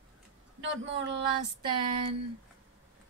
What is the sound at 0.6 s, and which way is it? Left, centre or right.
Speech, right.